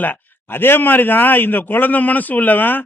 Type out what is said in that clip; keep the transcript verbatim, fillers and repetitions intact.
அதே மாதிரி தான் இந்த குழந்தை மனசு உள்ளவன்.